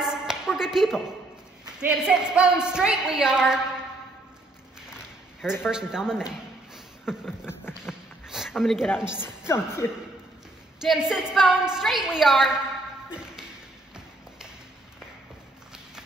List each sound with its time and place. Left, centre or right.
0.0 s a sound: centre
1.8 s a woman's voice: centre
5.7 s a man's voice: centre
7.4 s a sound: centre
8.3 s a woman's voice: centre
9.5 s speech: centre
10.8 s a woman's voice: centre